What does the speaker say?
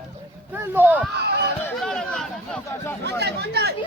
Bello!